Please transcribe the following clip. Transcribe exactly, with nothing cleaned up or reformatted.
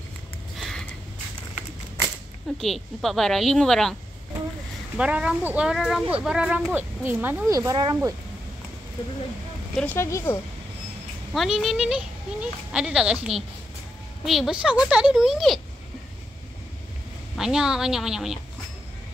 Okey, empat barang, lima barang. Barang rambut, barang rambut, barang rambut. Weh, mana weh barang rambut? Terus lagi. Terus lagi ke? Oh, ni, ni, ni, ni. Ni, ni. Ada tak kat sini? Weh, besar kotak dia dua ringgit. Banyak, banyak, banyak, banyak.